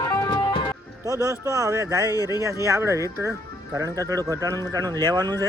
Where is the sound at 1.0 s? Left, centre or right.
Centre.